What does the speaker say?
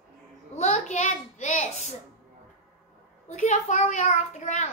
Look at this. Look at how far we are off the ground.